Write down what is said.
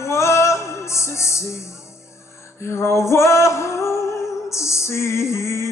Want to see, I want to see.